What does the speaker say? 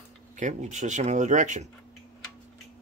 Okay, we'll switch them in another direction.